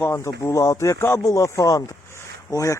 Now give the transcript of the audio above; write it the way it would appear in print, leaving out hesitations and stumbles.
Фанта була, то яка була фанта? Ой, як.